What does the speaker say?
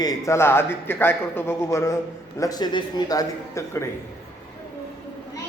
चला, आदित्य काय करतो बघू बरं. लक्ष दे स्मित आदित्यकडे.